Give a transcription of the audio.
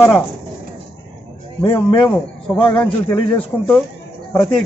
ద్వారా మేము శుభాకాంక్షలు తెలియజేసుకుంటూ ప్రతి.